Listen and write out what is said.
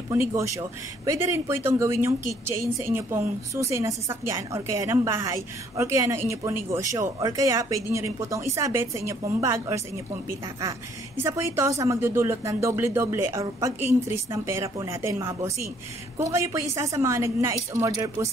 Po negosyo, pwede rin po itong gawin yung keychain sa inyo pong susi na sasakyan or kaya ng bahay or kaya ng inyo pong negosyo, or kaya pwede nyo rin po itong isabit sa inyo pong bag or sa inyo pong pitaka. Isa po ito sa magdudulot ng doble-doble or pag-increase ng pera po natin, mga bossing. Kung kayo po isa sa mga nagnais umorder po.